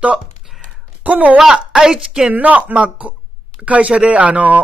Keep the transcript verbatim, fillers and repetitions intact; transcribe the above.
と、コモは愛知県の、まあ、会社で、あの、